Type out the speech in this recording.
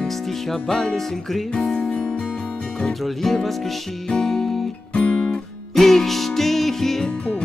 Ich hab alles im Griff und kontrolliere, was geschieht. Ich steh hier.